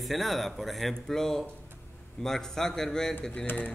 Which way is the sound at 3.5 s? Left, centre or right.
Left.